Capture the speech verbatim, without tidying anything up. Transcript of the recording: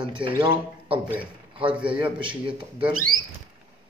نتايا البيض هكذايا باش هي تقدر.